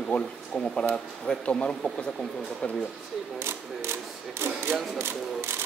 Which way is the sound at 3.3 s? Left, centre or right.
Right.